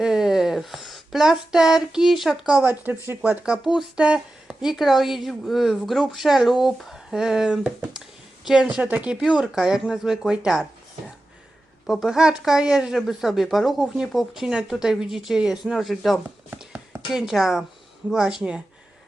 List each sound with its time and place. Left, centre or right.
0.0 s speech: centre
2.6 s speech: right
3.2 s speech: centre
8.8 s speech: right
11.9 s speech: centre